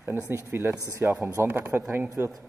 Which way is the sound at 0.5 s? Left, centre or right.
Right.